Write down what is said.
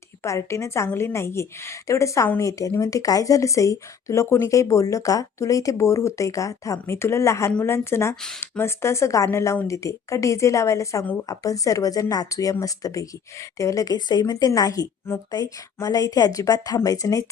ही party ना चांगली नाही आहे. तेवढं सावणी येते आणि म्हणते, काय झालं सई, तुला कोणी काही बोललं का? तुला इथे बोर होतंय का? थांब, मी तुला लहान मुलांचं ना मस्त असं गाणं लावून देते, का DJ लावायला सांगू? आपण सर्वजण नाचूया मस्तपैकी. तेव्हा लगेच सई म्हणते, नाही मुक्ताई, मला इथे अजिबात थांबायचं नाही.